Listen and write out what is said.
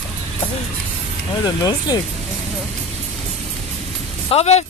Alter, losleg. Auf.